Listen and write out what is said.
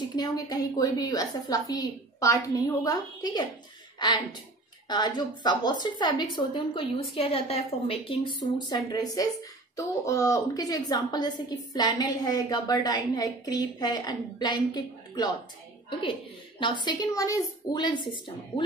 चिकने होंगे, कहीं कोई भी ऐसा फ्लफी पार्ट नहीं होगा, ठीक है। एंड जो वॉस्टेड फैब्रिक्स होते हैं उनको यूज किया जाता है for making suits and dresses. तो उनके जो एग्जांपल जैसे कि फ्लैनल है, गबरडाइन है, क्रीप है and blanket cloth. Okay, now second one is woollen system.